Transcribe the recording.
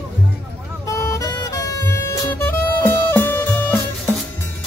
(no speech)